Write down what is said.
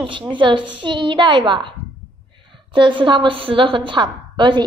情的期待吧。这次他们死得很惨，而且。